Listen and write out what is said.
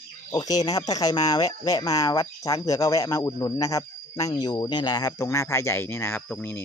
โอเคนะครับ ถ้าใครมาแวะมาวัดช้างเผือกก็แวะมาอุดหนุนนะครับ นั่งอยู่เนี่ยแหละครับ ตรงหน้าพระใหญ่นี่นะครับ ตรงนี้นี่